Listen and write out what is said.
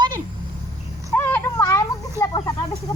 দিম। এই, সেইটো মায়ে মোক দিছিলে পইচা, তই বেছিকৈ।